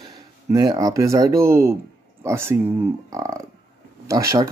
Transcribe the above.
Né? Apesar de eu, assim, achar que